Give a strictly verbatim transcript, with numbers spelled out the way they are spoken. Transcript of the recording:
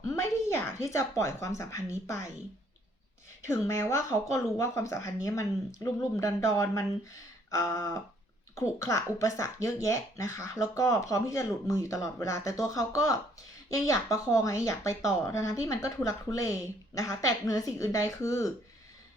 ไม่ได้อยากที่จะปล่อยความสัมพันธ์นี้ไป ถึงแม้ว่าเขาก็รู้ว่าความสัมพันธ์นี้มันลุ่มๆดอนๆมัน ขรุขระอุปสรรคเยอะแยะนะคะ แล้วก็พร้อมที่จะหลุดมืออยู่ตลอดเวลา แต่ตัวเขาก็ยังอยากประคองไงอยากไปต่อทั้งที่มันก็ทุลักทุเลนะคะ แต่เหนือสิ่งอื่นใดคือ